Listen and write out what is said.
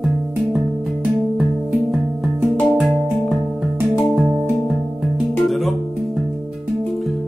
0.